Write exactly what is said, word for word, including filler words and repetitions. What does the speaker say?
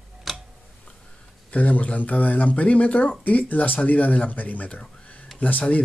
Tenemos la entrada del amperímetro y la salida del amperímetro. La salida